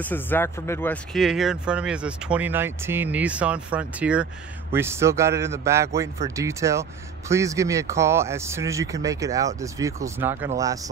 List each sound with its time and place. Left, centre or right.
0.0 s speech: centre
1.1 s speech: centre